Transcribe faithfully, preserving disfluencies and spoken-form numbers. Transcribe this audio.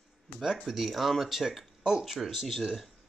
Back with the Armortek Ultras. These are